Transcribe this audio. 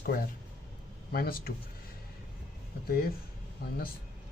Square minus two, অতএব minus.